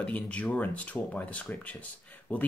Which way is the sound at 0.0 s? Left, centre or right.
Centre.